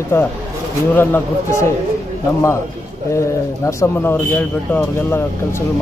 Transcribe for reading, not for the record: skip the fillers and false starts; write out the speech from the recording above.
ಇವರನ್ನು ಗುರುತಿಸಿ ನಮ್ಮ ನರಸಮ್ಮನವ್ರಿಗೆ ಹೇಳ್ಬಿಟ್ಟು ಅವ್ರಿಗೆಲ್ಲ ಕೆಲಸಗಳು.